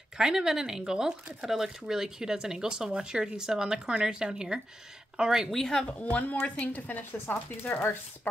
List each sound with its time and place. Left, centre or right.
0.2 s speech: centre
5.5 s speech: centre
5.9 s speech: left